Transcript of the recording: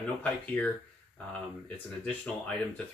No pipe here. It's an additional item to